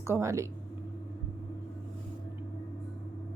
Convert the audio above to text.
కోవాలి.